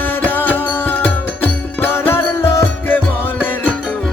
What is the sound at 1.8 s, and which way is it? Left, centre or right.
Music, left.